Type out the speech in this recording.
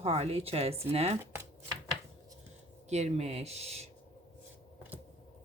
Hali içerisine girmiş.